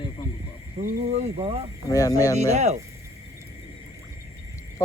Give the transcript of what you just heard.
เฮ้ย บ่ แม่น แม่น แม่น ดีแล้ว